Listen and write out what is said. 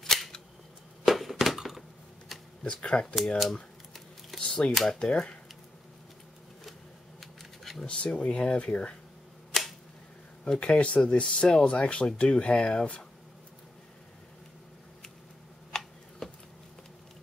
Just crack the sleeve right there. Let's see what we have here. Okay, so the cells actually do have